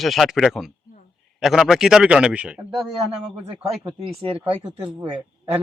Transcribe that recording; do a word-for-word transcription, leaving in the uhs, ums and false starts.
ষাট ফিট এখন। এখন আপনার কি দাবি করেন এ বিষয়ে? দাবি এখন আমাকে যে ক্ষয়ক্ষতি হয়েছে, এর ক্ষয়ক্ষতির।